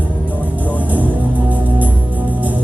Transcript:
Yun, yun.